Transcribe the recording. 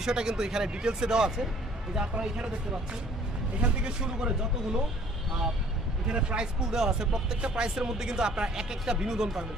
বিষয়টা কিন্তু এখানে ডিটেলসে দেওয়া আছে। এই যে আপনারা এখানে দেখতে পাচ্ছেন, এখান থেকে শুরু করে যতগুলো এখানে প্রাইস পুল দেওয়া আছে, প্রত্যেকটা প্রাইসের মধ্যে কিন্তু আপনারা এক একটা বিনোদন পাবেন।